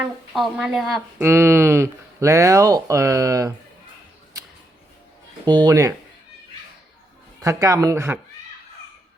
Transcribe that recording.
ออกมาเลยครับ แล้ว ปูเนี่ย ถ้ากล้ามมันหัก